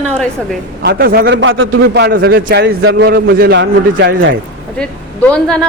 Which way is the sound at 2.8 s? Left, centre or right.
Right.